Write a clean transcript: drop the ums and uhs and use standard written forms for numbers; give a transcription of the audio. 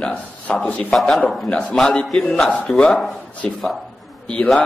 Nas, satu sifat kan Rabbin Nas. Malikin Nas, dua sifat. Ila.